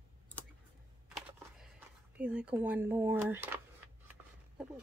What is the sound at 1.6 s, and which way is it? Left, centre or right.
Speech, centre.